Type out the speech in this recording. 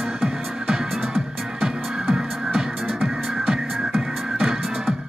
(no speech)